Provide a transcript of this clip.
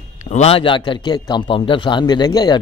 वहाँ जा कर के कंपाउंडर साहब मिलेंगे या।